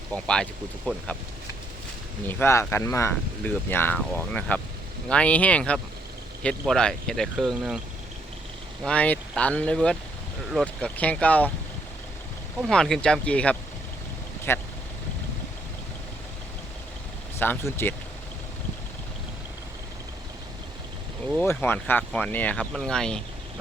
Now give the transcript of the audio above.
ปองปลายทุกคนทุกคนครับ นี่พากันมาเลือบหญ้าออกนะครับไงแห้งครับเฮ็ดบ่ได้เฮ็ดได้เครื่องหนึง ไงตันเลยเบิดรถกับแข้งเก่า ผมหอนขึ้นจามกีครับ แคท307โอ้ยหอนคักหอนเนี่ยครับ มันไง